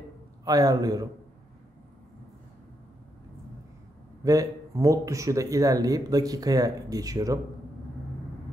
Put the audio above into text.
Ayarlıyorum. Ve mod tuşuyla ilerleyip dakikaya geçiyorum.